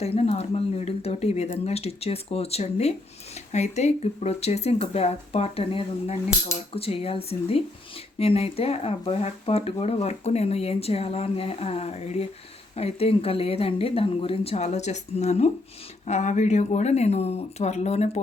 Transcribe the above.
అయినా నార్మల్ నీడిల్తోటి ఈ విధంగా స్టిచ్ చేసుకోవచ్చండి. అయితే ఇప్పుడు వచ్చేసి ఇంకా బ్యాక్ పార్ట్ అనేది ఉందండి, ఇంకా వర్క్ చేయాల్సింది. నేనైతే ఆ బ్యాక్ పార్ట్ కూడా వర్క్ నేను ఏం చేయాలా అనే ఐడియా అయితే ఇంకా లేదండి, దాని గురించి ఆలోచిస్తున్నాను. ఆ వీడియో కూడా నేను త్వరలోనే.